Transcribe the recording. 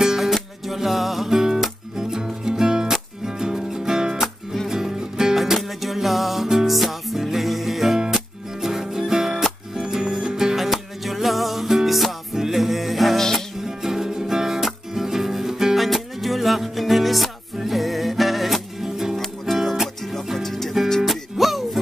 Anyila Jola, Anyila Jola, Safule. Anyila Jola, Safule. Anyila Jola, Nene Safule. Rapati, rapati, rapati, tegu ci beat.